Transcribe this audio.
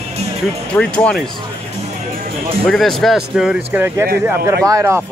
2, 3 20s. Look at this vest, dude. He's gonna get me. I'm gonna buy it off.